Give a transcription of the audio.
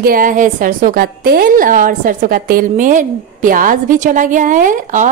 गया है सरसों का तेल और सरसों का तेल में प्याज भी चला गया है।